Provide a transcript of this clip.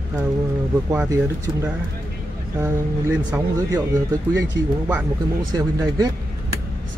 Vừa qua thì Đức Trung đã lên sóng giới thiệu tới quý anh chị của các bạn một cái mẫu xe Hyundai Getz.